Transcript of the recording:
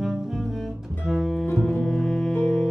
(no speech)